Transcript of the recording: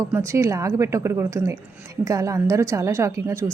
కోపం వచ్చి లాగిపెట్టి ఒకటి కొడుతుంది. ఇంకా అలా అందరూ చాలా షాకింగ్గా చూస్తారు.